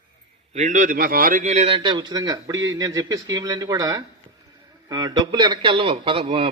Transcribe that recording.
రెండోది, మాకు ఆరోగ్యం లేదంటే ఉచితంగా. ఇప్పుడు నేను చెప్పే స్కీములన్నీ కూడా డబ్బులు వెనక్కి వెళ్ళవు.